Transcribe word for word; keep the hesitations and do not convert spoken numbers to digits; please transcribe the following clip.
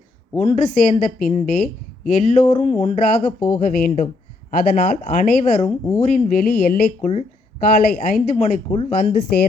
ஒன்று சேர்ந்த பின்பே எல்லோரும் ஒன்றாகப் போக வேண்டும். அதனால் அனைவரும் ஊரின் வெளி எல்லைக்குள் காலை ஐந்து மணிக்குள் வந்து சேர.